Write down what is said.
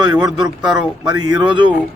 ఎవరు దొరుకుతారో మరి ఈరోజు.